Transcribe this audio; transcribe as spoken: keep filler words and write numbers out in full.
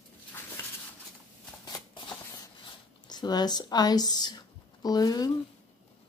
So that's ice blue.